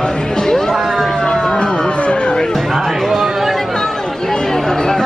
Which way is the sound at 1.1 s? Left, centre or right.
Left.